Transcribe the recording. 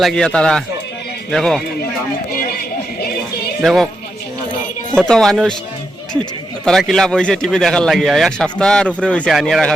লাগিয়া তারা দেখো দেখো কত মানুষ তারা কিলা বইছে টিভি দেখার লাগিয়া। এক সপ্তাহের উপরে হইছে আনিয়া রাখা।